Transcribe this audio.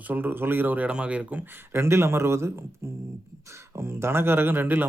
சொல்லுகிற ஒரு இடமாக இருக்கும். 2ல் அமர்வது தனகாரகன் 2ல்.